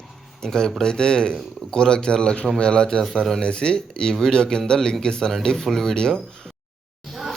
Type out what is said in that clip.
ఇంకా ఇప్పుడైతే కూరాకు చారు లక్ష్మమ్మ ఎలా చేస్తారు అనేసి ఈ వీడియో కింద లింక్ ఇస్తానండి, ఫుల్ వీడియో.